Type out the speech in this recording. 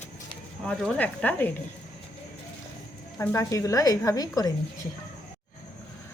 আমার রোল একটা রেডি। আমি বাকিগুলো এইভাবেই করে নিচ্ছি।